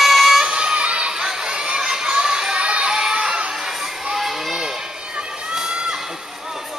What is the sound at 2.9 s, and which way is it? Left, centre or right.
Crowd, right.